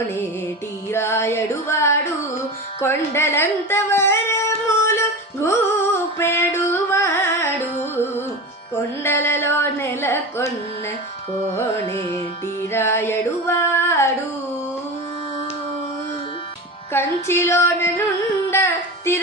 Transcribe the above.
కోనేటి రాయడువాడు, కొండలంత వరములు గూపెడువాడు, కొండలలో నెలకొన్న కోనేటి రాయడువాడు. కంచిలోన నుండ.